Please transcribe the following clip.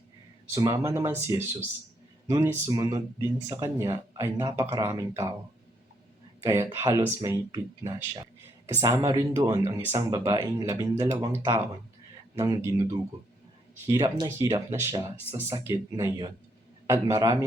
Sumama naman si Jesus, ngunit sumunod din sa kanya ay napakaraming tao, kaya't halos maipit na siya. Kasama rin doon ang isang babaeng 12 taon nang dinudugo. Hirap na hirap na siya sa sakit na iyon, at marami.